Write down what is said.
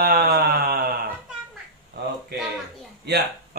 Oke. Ya.